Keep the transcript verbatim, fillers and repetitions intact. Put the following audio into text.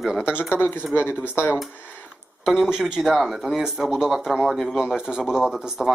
Także kabelki sobie ładnie tu wystają. To nie musi być idealne, to nie jest obudowa, która ma ładnie wyglądać, to jest obudowa do testowania.